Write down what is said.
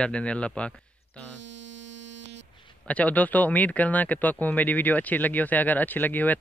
ݙیندے اللہ پاک۔ تاں اچھا دوستو، امید کرنا کہ تہاکوں میݙی ویڈیو اچھی لڳی ہوسے۔ اگر اچھی لڳی ہوئے۔